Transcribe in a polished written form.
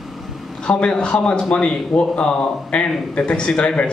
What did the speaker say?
How much money earn the taxi driver?